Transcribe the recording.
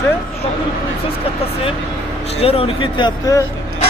Ko'rib turibsiz, kattasi ham ish jarayoni ketyapti.